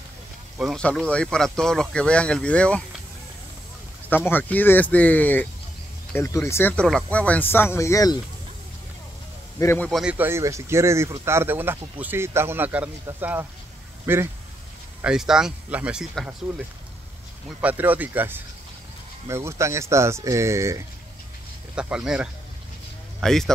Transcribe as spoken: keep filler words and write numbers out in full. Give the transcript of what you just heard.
Bueno, un saludo ahí para todos los que vean el video. Estamos aquí desde el Turicentro La Cueva en San Miguel. Mire, muy bonito ahí, ve, si quiere disfrutar de unas pupusitas, una carnita asada. Mire, ahí están las mesitas azules, muy patrióticas. Me gustan estas, eh, estas palmeras. Ahí está.